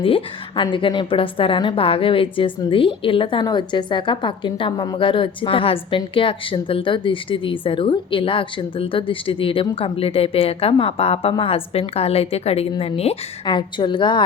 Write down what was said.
అందుకని ఎప్పుడు వస్తారని బాగా వెయిట్ చేసింది. ఇలా తను వచ్చేసాక పక్కింటి అమ్మమ్మ గారు వచ్చి మా హస్బెండ్కి అక్షంతలతో దిష్టి తీశారు. ఇలా అక్షంతలతో దిష్టి తీయడం కంప్లీట్ అయిపోయాక మా పాప మా హస్బెండ్ కాళ్ళు అయితే కడిగిందండి. యాక్చువల్గా.